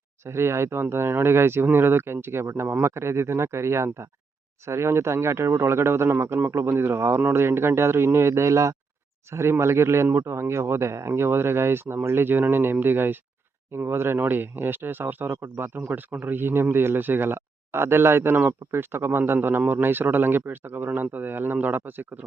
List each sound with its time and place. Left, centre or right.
0.3 s speech: right